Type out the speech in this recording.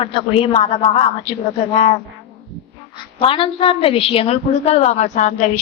படுத்தக்கூடிய மாதமாக அமைச்சு கொடுக்குங்க. பணம் சார்ந்த விஷயங்கள், குடுக்கல் வாங்கல் சார்ந்த.